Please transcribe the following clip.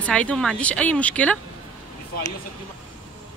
اساعدهم، ما عنديش اي مشكلة.